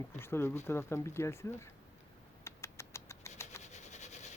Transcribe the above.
Kuşlar öbür taraftan bir gelseler.